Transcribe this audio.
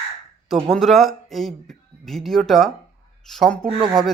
তো বন্ধুরা, এই ভিডিওটা সম্পূর্ণভাবে।